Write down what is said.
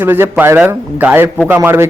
যে পায়রার গায়ের পোকা মারবে।